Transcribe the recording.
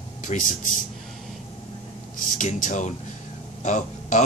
Presets. Skin tone. Oh.